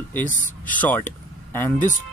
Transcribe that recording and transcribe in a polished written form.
Is short, and this